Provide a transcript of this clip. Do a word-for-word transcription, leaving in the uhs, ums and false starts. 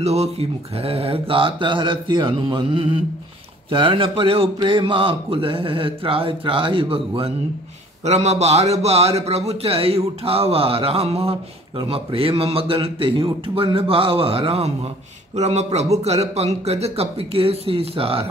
लोकी मुख गात हरति हनुमंत। चरण पर्यो प्रेमा कुल त्राय त्राय भगवंत। रम बार बार प्रभु चई उठावा रामा। रम प्रेम मगन ते उठ बन भावा रामा। रम प्रभु कर पंकज कपि के सीसा।